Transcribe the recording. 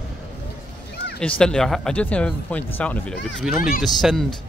Incidentally, I don't think I've ever pointed this out in a video because we normally descend